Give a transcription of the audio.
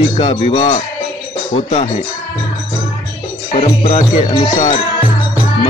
का विवाह होता है। परंपरा के अनुसार।